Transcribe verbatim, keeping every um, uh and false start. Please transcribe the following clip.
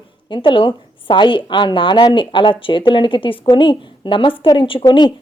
ఇంతలో సాయి ఆ నాణాన్ని అలా చేతులనికి తీసుకొని నమస్కరించుకొని.